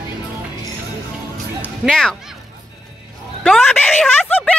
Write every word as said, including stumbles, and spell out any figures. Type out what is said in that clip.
Now. Go on, baby, hustle,